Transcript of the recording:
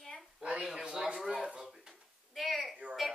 Yeah. What are them cigarettes? They're.